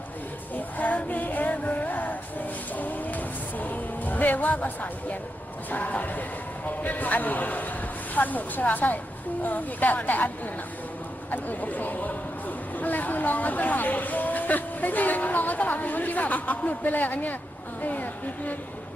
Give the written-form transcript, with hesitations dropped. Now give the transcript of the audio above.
If happy ever after เรียกว่าประสานเพี้ยนประสานต่อ อันนี้ท่อนฮุกใช่ป่ะ ใช่ เออแต่อันอื่นอ่ะ อันอื่นโอเค อะไรคือร้องแล้วจะหลับ เฮ้ยจริงร้องแล้วจะหลับคือเมื่อกี้แบบหลุดไปเลยอันเนี้ยไอ้เนี่ยอีแค่